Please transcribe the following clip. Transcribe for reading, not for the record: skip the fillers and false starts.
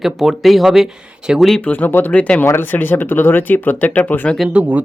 পড়তেই হবে, সেগুলি প্রশ্নপত্রটিতে আমি মডেল সেট হিসাবে তুলে ধরেছি। প্রত্যেকটা প্রশ্ন কিন্তু গুরুত্ব।